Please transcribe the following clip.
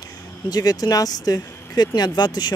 19 kwietnia